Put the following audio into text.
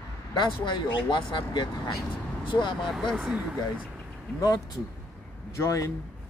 That's why your WhatsApp get hacked. So I'm advising you guys not to join.